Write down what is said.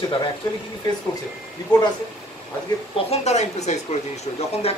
তারা অ্যাকচুয়ালি কি কি ফেস করছে, রিপোর্ট আছে। আজকে কখন তারা এমফেসাইজ করে জিনিসটা, যখন দেখা।